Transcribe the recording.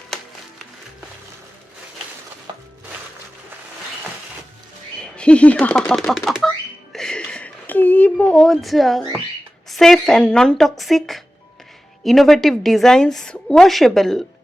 কি মজা! Safe and non toxic, innovative designs, washable.